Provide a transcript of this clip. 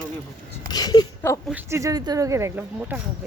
রোগে ভুগছি। অপুষ্টিজনিত রোগের একদম মোটা হবে।